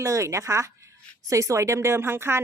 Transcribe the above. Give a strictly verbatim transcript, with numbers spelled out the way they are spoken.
เลยนะคะ สวยๆ เดิมๆทั้งคัน